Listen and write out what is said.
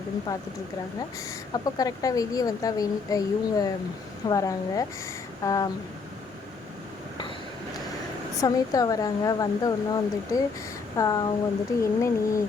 பார்த்துட்ருக்குறாங்க. அப்போ கரெக்டாக வெளியே வந்தால் இவங்க வராங்க, சமீதா வராங்க. வந்த உடனே வந்துட்டு அவங்க வந்துட்டு என்ன நீ